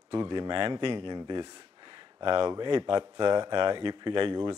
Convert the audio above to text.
Too demanding in this way, but if we are using